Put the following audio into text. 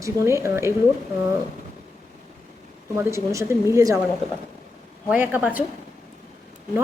জীবনে এগুলোর তোমাদের জীবনের সাথে মিলে যাওয়ার মতো কথা। হয় একা বাঁচো।